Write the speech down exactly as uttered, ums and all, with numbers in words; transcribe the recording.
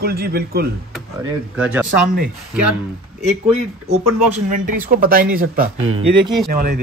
बिल्कुल जी बिल्कुल। अरे गजब। सामने क्या हम्म एक कोई open box inventory इसको बता ही नहीं सकता। ये हम्म। देखिए वाले।